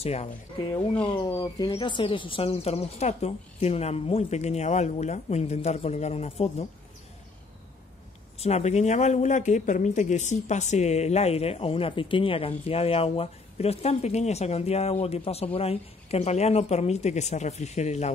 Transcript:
Se abre. Lo que uno tiene que hacer es usar un termostato, tiene una muy pequeña válvula, voy a intentar colocar una foto. Es una pequeña válvula que permite que sí pase el aire o una pequeña cantidad de agua, pero es tan pequeña esa cantidad de agua que pasa por ahí que en realidad no permite que se refrigere el agua.